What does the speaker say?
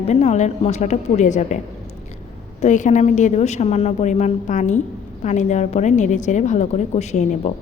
নাহলে মশলাটা পুড়ে যাবে। তো এখানে আমি দিয়ে দেবো সামান্য পরিমাণ পানি। পানি দেওয়ার পরে নেড়ে চেড়ে ভালো করে কষিয়ে নেব।